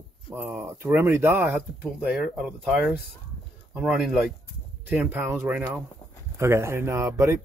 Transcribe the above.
To remedy that, I had to pull the air out of the tires. I'm running like 10 pounds right now. Okay. And but